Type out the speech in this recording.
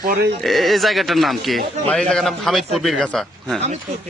এই জায়গাটার নাম কি? এই জায়গার নাম হামিদপুর বীরগাছা। হ্যাঁ।